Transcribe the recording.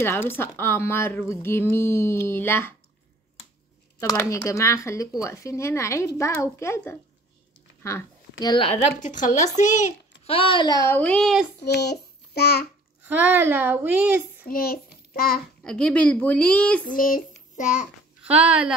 العروسة قمر وجميلة. طبعا يا جماعة خليكم واقفين هنا، عيب بقى وكده. ها يلا قربتي تخلصي؟ خلاويص. لسه. خلاويص. لسه. أجيب البوليس. لسه. خلاويص.